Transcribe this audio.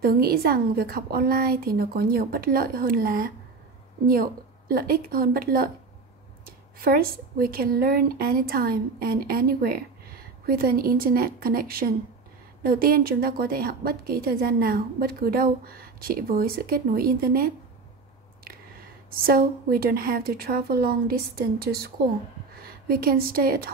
Tớ nghĩ rằng việc học online thì nó có nhiều bất lợi hơn là nhiều lợi ích hơn bất lợi. First, we can learn anytime and anywhere with an internet connection. Đầu tiên, chúng ta có thể học bất kỳ thời gian nào, bất cứ đâu, chỉ với sự kết nối internet. So, we don't have to travel long distance to school. We can stay at